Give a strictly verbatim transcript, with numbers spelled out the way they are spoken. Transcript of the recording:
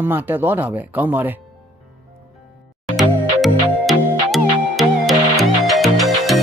မှန်တက်သွားတာပဲကောင်းပါတယ်။